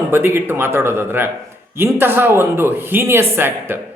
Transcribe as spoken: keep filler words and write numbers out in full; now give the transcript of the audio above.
ಬದಿಗಿಟ್ಟು ಮಾತಾಡೋದಾದ್ರೆ, ಇಂತಹ ಒಂದು ಹೀನಿಯಸ್ ಆಕ್ಟ್.